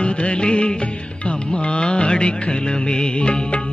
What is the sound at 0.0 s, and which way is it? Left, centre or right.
Music, left.